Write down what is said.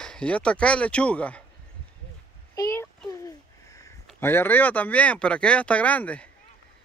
¿Y esto acá es lechuga? Ahí arriba también, pero aquella está grande.